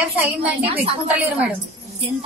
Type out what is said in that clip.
అయిందంటే పెట్టుకుంటలేరు మేడం.